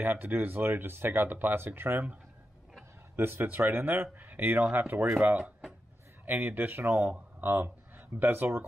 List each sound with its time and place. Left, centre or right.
0.0 s speech: right
3.2 s speech: right